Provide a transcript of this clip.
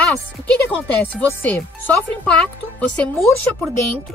O que que acontece? Você sofre impacto, você murcha por dentro.